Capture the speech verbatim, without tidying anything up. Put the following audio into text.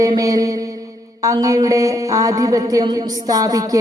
മേൽ അങ്ങയുടെ ആധിപത്യം സ്ഥാപിക്കണമേ.